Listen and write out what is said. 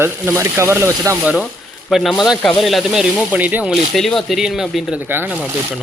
இந்த மாதிரி கவரில் வச்சு தான் வரும். பட் நம்ம தான் கவர் எல்லாத்தையுமே ரிமூவ் பண்ணிவிட்டு உங்களுக்கு தெளிவாக தெரியணுமே அப்படின்றதுக்காக நம்ம அப்டேட் பண்ணுவோம்.